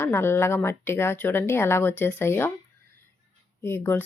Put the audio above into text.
నల్లగా మట్టిగా చూడండి ఎలాగొచ్చేసాయో. ఈ గొలుసు.